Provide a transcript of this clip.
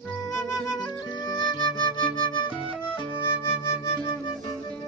(no speech)